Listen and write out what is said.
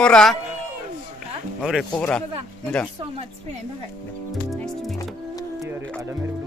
खबरा माबोरै खबरा? मोजां। So much फैनायनि थाखाय। Nice to meet you. आरो आदा मेरु।